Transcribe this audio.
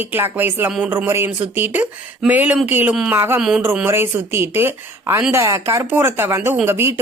clock வைஸ்ல 3 முறையும் சுத்திட்டு மேலும் கீழுமாக 3 முறை சுத்திட்டு அந்த கற்பூரத்தை வந்து உங்க வீட்டு